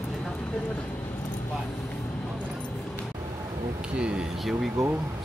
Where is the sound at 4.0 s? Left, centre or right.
Centre.